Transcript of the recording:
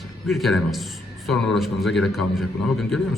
Bir kere mahsus. Sonra uğraşmanıza gerek kalmayacak buna. Bakın görüyor musunuz?